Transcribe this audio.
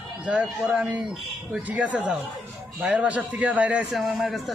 যাই হোক, পরে আমি ওই ঠিক আছে যাও, ভাইয়ের বাসার থেকে বাইরে এসে আমার মায়ের কাছ।